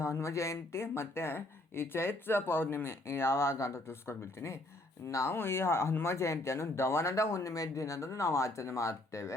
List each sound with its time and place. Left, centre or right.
0.0 s speech: left